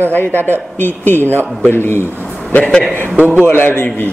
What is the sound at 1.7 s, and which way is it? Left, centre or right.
Speech, left.